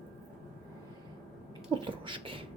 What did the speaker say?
Потрошки.